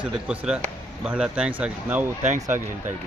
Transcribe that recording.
ಅದಕ್ಕೋಸ್ಕರ ಬಹಳ thanks ಆಗಿ ನಾವು thanks ಆಗಿ ಹೇಳ್ತಾ ಇದ್ದೀವಿ.